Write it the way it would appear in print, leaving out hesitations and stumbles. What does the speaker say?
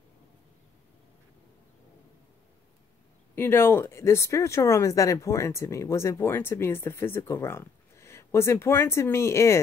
You know, the spiritual realm is not important to me. What's important to me is the physical realm. What's important to me